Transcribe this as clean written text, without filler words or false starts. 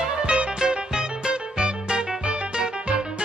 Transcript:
(no speech)